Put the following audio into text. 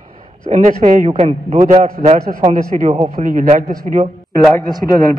So in this way you can do that. So that's it from this video. Hopefully you like this video. If you like this video, then